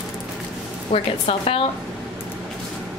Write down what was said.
Work itself out.